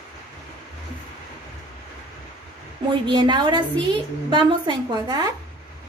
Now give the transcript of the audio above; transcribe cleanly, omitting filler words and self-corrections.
Muy bien, ahora sí vamos a enjuagar.